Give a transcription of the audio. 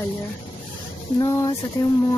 Olha. Nossa, tem um monte.